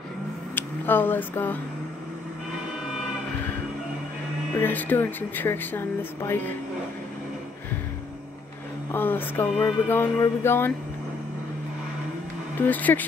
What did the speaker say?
Oh, let's go. We're just doing some tricks on this bike. Oh, let's go. Where are we going? Where are we going? Do this trick.